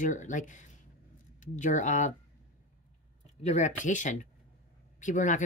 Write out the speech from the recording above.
your reputation. People are not going